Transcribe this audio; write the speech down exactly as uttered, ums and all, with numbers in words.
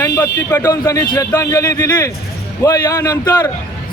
मेणबत्ती पेटवून त्यांनी श्रद्धांजली दिली व यानंतर.